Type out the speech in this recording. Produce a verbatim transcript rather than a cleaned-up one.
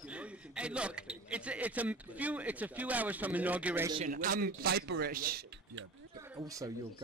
Hey, look, it's a, it's a few it's a few hours from inauguration. I'm viperish. Yeah, but also you're.